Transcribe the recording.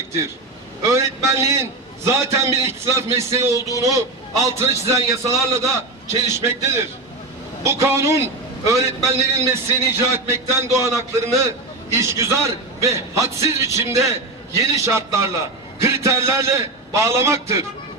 Öğretmenliğin zaten bir ihtisas mesleği olduğunu altını çizen yasalarla da çelişmektedir. Bu kanun öğretmenlerin mesleğini icra etmekten doğan haklarını işgüzar ve hadsiz biçimde yeni şartlarla, kriterlerle bağlamaktır.